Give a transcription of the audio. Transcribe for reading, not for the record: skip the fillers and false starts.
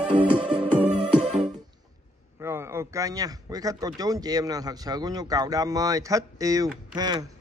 Rồi ok nha, quý khách cô chú anh chị em nào thật sự có nhu cầu đam mê, thích, yêu ha.